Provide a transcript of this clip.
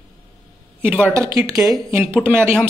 inverter kit के input में यदि हम